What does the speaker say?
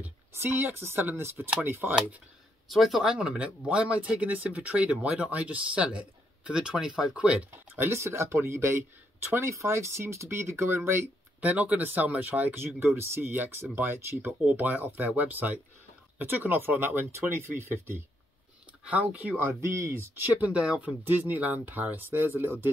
CEX is selling this for 25. So I thought, hang on a minute, why am I taking this in for trading? Why don't I just sell it for the 25 quid? I listed it up on eBay. 25 seems to be the going rate. They're not going to sell much higher because you can go to CEX and buy it cheaper or buy it off their website. I took an offer on that one, 23.50. How cute are these? Chip and Dale from Disneyland Paris. There's a little